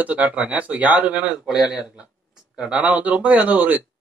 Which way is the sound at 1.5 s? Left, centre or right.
Centre.